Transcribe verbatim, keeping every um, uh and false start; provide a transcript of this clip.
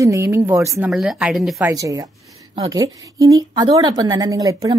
Naming words നമ്മൾ identify ചെയ്യുക. Okay, ഇനി അതോടൊപ്പം തന്നെ നിങ്ങൾ എപ്പോഴും.